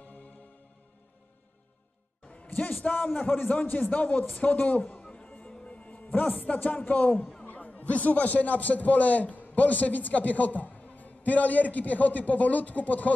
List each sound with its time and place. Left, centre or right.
2.2 s a man's voice: left
5.0 s music: left
6.0 s a man's voice: left